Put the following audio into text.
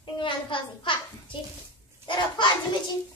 Ring around the posy. 1, 2, little party.